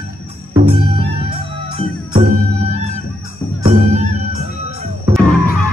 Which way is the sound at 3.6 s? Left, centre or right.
Right.